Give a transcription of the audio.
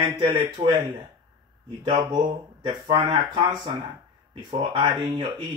Intellectuel. You double the final consonant before adding your E.